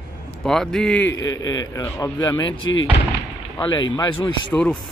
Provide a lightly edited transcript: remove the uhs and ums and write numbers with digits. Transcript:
Pode, obviamente, olha aí, mais um estouro.